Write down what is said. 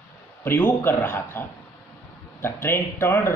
प्रयोग कर रहा था। The train turn.